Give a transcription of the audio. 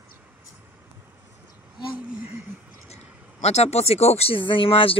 Ма това после колко ще се занимаваш.